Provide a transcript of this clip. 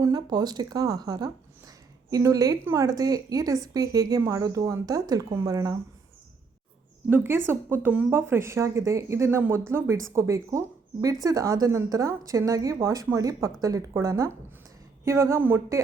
ಪೌಷ್ಟಿಕ ಆಹಾರ. ಇನ್ನು ಲೇಟ್ ಮಾಡದೆ ಈ ರೆಸಿಪಿ ಹೇಗೆ ಮಾಡೋದು ಅಂತ ತಿಳ್ಕೊಂಬರೋಣ. ನುಗ್ಗೆ ಸೊಪ್ಪು ತುಂಬ ಫ್ರೆಶ್ ಆಗಿದೆ. ಇದನ್ನು ಮೊದಲು ಬಿಡಿಸ್ಕೋಬೇಕು. ಬಿಡಿಸಿದ ಆದ ನಂತರ ಚೆನ್ನಾಗಿ ವಾಶ್ ಮಾಡಿ ಪಕ್ಕದಲ್ಲಿಟ್ಕೊಳ್ಳೋಣ. ಇವಾಗ ಮೊಟ್ಟೆ.